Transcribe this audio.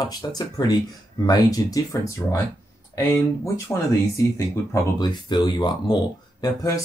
That's a pretty major difference, right? And which one of these do you think would probably fill you up more? Now, personally,